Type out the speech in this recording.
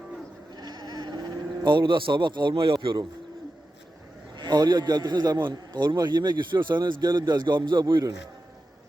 Ağrı'da sabah kavurma yapıyorum. Ağrı'ya geldiğiniz zaman kavurma yemek istiyorsanız gelin tezgahımıza buyurun.